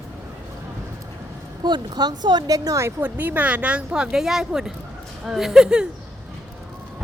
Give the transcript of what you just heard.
พุ่นของโซนเด็กหน่อยพุ่นมีหมานั่งพร้อมได้ย่ายพุ่น เออ